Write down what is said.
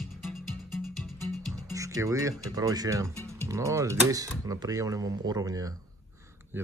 Шкивы и прочее. Но здесь на приемлемом уровне.